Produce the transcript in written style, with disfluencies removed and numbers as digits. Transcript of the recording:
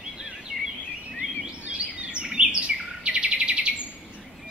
(no speech)